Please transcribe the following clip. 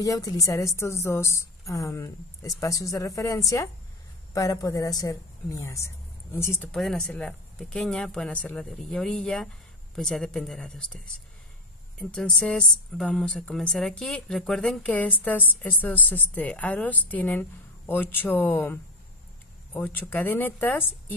Voy a utilizar estos dos espacios de referencia para poder hacer mi asa. Insisto, pueden hacerla pequeña, pueden hacerla de orilla a orilla, pues ya dependerá de ustedes. Entonces vamos a comenzar aquí. Recuerden que estos aros tienen 8 cadenetas.